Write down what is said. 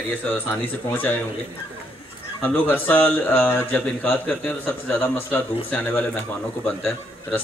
से आसानी से पहुंच आए होंगे। हम लोग हर साल जब इनकाद करते हैं तो सबसे ज़्यादा मसला दूर से आने वाले मेहमानों को बनता है।